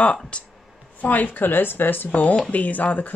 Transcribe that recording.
Got 5 colours first of all. These are the